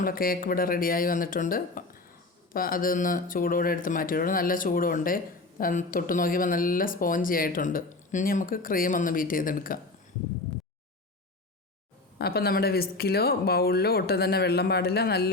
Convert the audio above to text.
നമ്മളെ കേക്ക് ഇവിടെ റെഡിയായി വന്നിട്ടുണ്ട്. അപ്പോൾ അതൊന്ന് ചൂടോടെ എടുത്ത് മാറ്റിയിട്ടുണ്ട്. നല്ല ചൂടുണ്ട്. തൊട്ട് നോക്കിയപ്പോൾ നല്ല സ്പോഞ്ചി ആയിട്ടുണ്ട്. ഇനി നമുക്ക് ക്രീം ഒന്ന് ബീറ്റ് ചെയ്തെടുക്കാം. അപ്പം നമ്മുടെ വിസ്കിലോ ബൗളിലോ ഒട്ടും തന്നെ വെള്ളം പാടില്ല. നല്ല